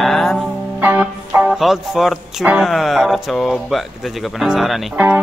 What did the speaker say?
Hold Fortuner. Coba kita juga penasaran nih.